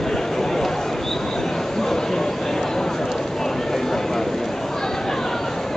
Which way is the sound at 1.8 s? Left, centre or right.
Centre.